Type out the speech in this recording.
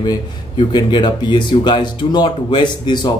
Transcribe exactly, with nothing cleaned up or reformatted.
में you can get a P S U. Guys, do not waste this.